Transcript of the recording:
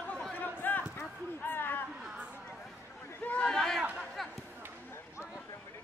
Athletes, athletes.